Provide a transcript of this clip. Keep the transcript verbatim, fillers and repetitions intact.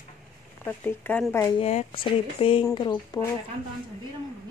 Petikan peyek, sriping, kerupuk.